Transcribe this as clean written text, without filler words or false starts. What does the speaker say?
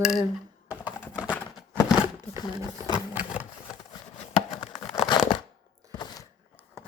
Так, нарисую.